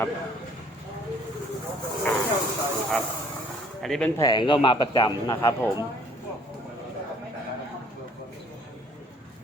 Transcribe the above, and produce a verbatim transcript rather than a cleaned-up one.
ครับ ครับ อันนี้เป็นแผงก็มาประจำนะครับผม